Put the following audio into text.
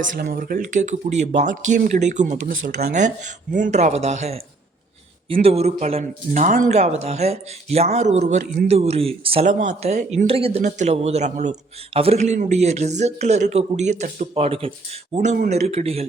வஸல்லம் அவர்கள் கேட்கக்கூடிய பாக்கியம் கிடைக்கும் அப்படின்னு சொல்கிறாங்க. மூன்றாவதாக இந்த ஒரு பலன். நான்காவதாக, யார் ஒருவர் இந்த ஒரு ஸலவாத்தை இன்றைய தினத்தில் ஓதுறாங்களோ அவர்களினுடைய ரிஸ்கில் இருக்கக்கூடிய தட்டுப்பாடுகள், உணவு நெருக்கடிகள்.